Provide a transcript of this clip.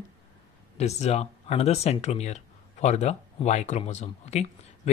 This is another centromere for the Y chromosome. Okay.